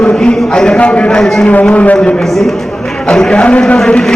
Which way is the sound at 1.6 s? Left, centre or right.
Left.